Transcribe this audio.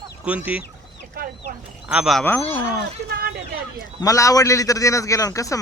कोणती? आ बाबा, मला आवडलेली तर देणंच गेला, कसं?